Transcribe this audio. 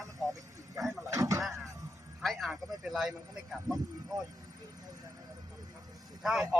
มันออกไปที่อื่นอย่าให้มันไหลลงหน้าอ่างท้ายอ่างก็ไม่เป็นไรมันก็ไม่กลับเพราะมันมีท่ออยู่ ใช่.